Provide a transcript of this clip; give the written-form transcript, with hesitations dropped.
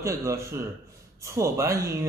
这个是错板音乐。